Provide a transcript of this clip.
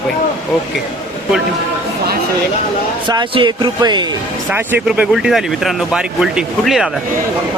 Okay. गोल्टी 601 रुपये, 601 रुपये गोल्टी झाली मित्रांनो, बारीक गोल्टी. कुठली दादा?